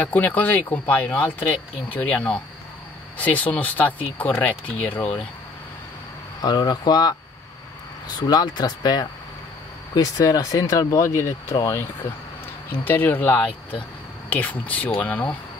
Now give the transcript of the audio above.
Alcune cose ricompaiono, altre in teoria no, se sono stati corretti gli errori. Allora qua sull'altra spera, questo era Central Body Electronic, Interior Light, che funzionano.